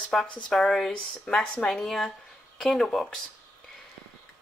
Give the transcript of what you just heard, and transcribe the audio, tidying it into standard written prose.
Sparks and Sparrows Mathsmania candle box.